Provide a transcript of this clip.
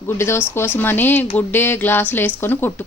గుడ్డి దోశ కోసమని గుడ్డే గ్లాసులు వేసుకొని.